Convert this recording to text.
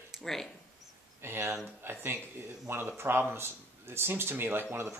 Right. And I think one of the problems, it seems to me like one of the